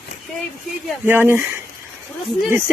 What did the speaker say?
Şey, bir şey diyeceğim. Yani Burası neresi?